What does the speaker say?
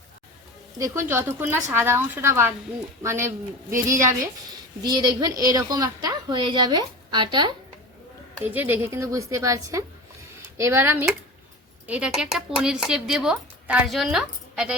দেখুন যতক্ষণ না সাদা অংশটা বাদ মানে বেরিয়ে যাবে, দিয়ে দেখবেন এরকম একটা হয়ে যাবে আটার। এই যে দেখে কিন্তু বুঝতে পারছেন। এবার আমি এটাকে একটা পনির শেপ দেব, তার জন্য একটা।